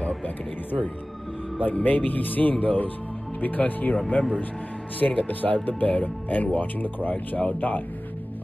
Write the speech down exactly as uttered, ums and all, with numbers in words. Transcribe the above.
Back in eighty-three. Like, maybe he's seeing those because he remembers sitting at the side of the bed and watching the crying child die.